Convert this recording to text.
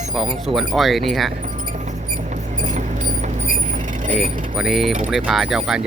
ของสวนอ้อยนี่ฮะ นี่วันนี้ผมได้พาเจ้าการ